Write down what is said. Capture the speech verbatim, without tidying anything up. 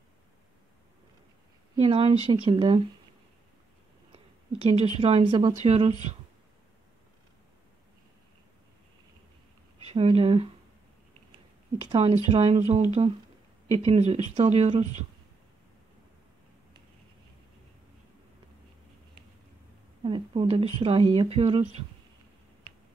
Yine aynı şekilde ikinci sürahimize batıyoruz. Şöyle iki tane sürahimiz oldu. İpimizi üste alıyoruz. Evet, burada bir sürahi yapıyoruz.